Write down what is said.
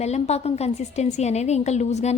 బెల్లం పాకం కన్సిస్టెన్సీ అనేది ఇంకా లూజ్గానే.